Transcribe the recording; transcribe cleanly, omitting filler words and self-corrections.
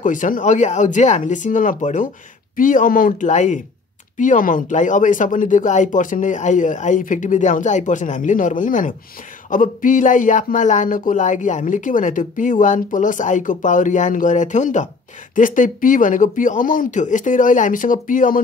Question अघि जे हामीले सिङ्गलमा पढ्यौँ, P अमाउन्टलाई अब यसमा पनि दिएको I percent नै I effective दिएको हुन्छ, I percent हामीले नर्मली मान्यौँ। अब पीलाई याफमा लानको लागि हामीले के भनेको थियो, P1 plus आईको power यान गरेको थियौँ नि त। त्यस्तै पी भनेको पी अमाउन्ट थियो। यस्तै गरी अहिले हामीसँग पी अमाउन्ट।